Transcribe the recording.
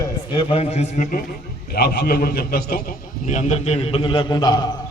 ఏ పని చేసి పెట్టు, ఆప్షన్లో కూడా చెప్పేస్తాం. మీ అందరికీ ఏమి ఇబ్బంది లేకుండా.